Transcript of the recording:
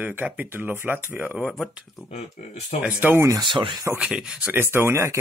Capital of Latvia, what? Estonia. Estonia, sorry. Okay. So Estonia.